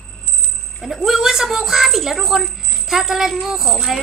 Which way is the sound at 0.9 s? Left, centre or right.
Centre.